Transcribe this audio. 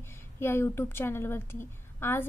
या यूट्यूब चॅनलवरती. आज.